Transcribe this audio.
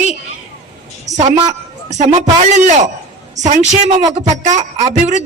సమపాళల్లో సంక్షేమం ఒక పక్క, అభివృద్ధి.